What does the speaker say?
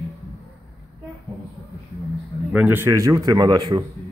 Będziesz jeździł ty, Madasiu?